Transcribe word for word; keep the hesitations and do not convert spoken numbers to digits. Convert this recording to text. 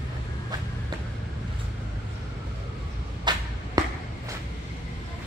(no speech)